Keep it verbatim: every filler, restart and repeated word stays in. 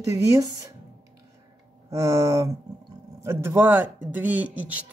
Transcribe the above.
Вес два и четыре.